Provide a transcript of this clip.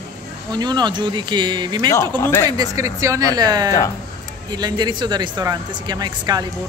Ognuno giudichi. Vi metto comunque No, vabbè, in descrizione l'indirizzo del ristorante, si chiama Excalibur.